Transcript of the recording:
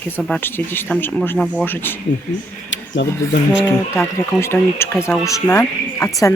Zobaczcie, gdzieś tam można włożyć. Nawet do doniczki. Tak, w jakąś doniczkę załóżmy. A cena?